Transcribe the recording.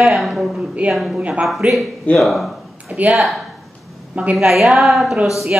Yang punya pabrik, dia makin kaya, terus.